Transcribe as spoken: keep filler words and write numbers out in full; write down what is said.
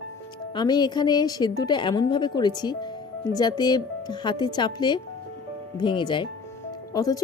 আমি এখানে সেদ্ধটা এমনভাবে করেছি যাতে হাতে চাপলে ভেঙে যায়, অথচ।